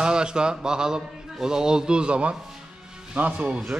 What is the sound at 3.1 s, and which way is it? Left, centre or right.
Speech, right.